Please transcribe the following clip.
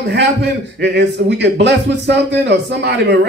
Happen and we get blessed with something or somebody.